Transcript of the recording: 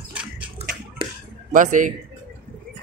बस एक।